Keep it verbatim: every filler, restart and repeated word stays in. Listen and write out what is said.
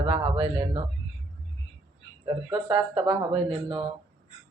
भावा बहिणींनो. तर कसं असतं भावा बहिणींनो?